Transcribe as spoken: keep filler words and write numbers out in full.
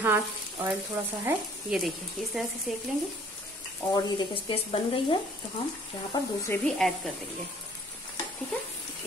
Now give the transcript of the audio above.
हाँ, ऑयल थोड़ा सा है, ये देखिए इस तरह से सेक लेंगे। और ये देखिए स्पेस बन गई है, तो हम यहाँ पर दूसरे भी ऐड कर देंगे, ठीक है।